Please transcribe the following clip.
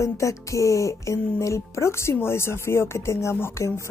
Cuenta que en el próximo desafío que tengamos que enfrentar,